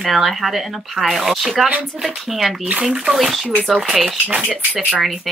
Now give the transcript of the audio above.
I had it in a pile. She got into the candy. Thankfully, she was okay. She didn't get sick or anything.